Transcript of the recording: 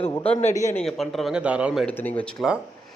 உடனடியாக நீங்கள் பண்ணுறவங்க தாராளமாக எடுத்து நீங்கள் வச்சுக்கலாம்.